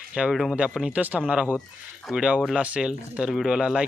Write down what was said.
ह्या व्हिडिओमध्ये आपण इथंच थांबणार आहोत. व्हिडिओ आवडला असेल तर व्हिडिओला लाईक.